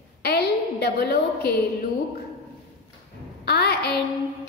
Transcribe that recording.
LOOK look.